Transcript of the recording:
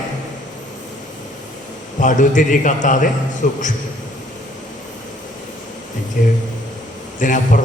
പടുതിരി കത്താതെ സൂക്ഷിക്കും. എനിക്ക് ഇതിനപ്പുറം.